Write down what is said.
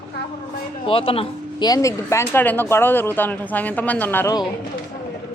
పోతున్నా. ఏంది bank card ఏందో గొడవ జరుగుతానంట స్వామి, ఎంతమంది ఉన్నారు.